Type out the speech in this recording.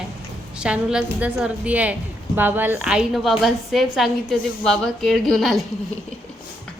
शानूला सुद्धा सर्दी आहे. बाबा, आईनं बाबा सेफ सांगितले होते, बाबा केळ घेऊन आले.